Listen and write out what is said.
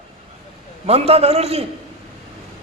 Mamata Banerjee.